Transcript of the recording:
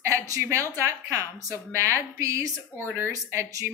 @gmail.com. So madbeesorders@gmail.com.